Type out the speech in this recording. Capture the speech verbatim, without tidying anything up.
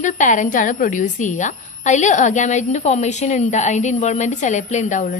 Parent ആണ് produce ചെയ്യുക. അതിൽ ഗാമൈറ്റിന്റെ ഫോർമേഷൻ ഉണ്ട്, അതിന്റെ ഇൻവോൾവ്മെന്റ് ചിലപ്പോഴേ ഉണ്ടാവുള്ളൂ.